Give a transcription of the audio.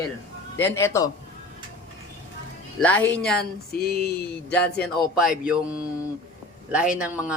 Then eto. Lahi niyan si Jansen 05, yung lahi ng mga